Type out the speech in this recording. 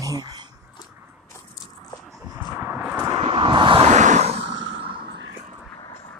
Here.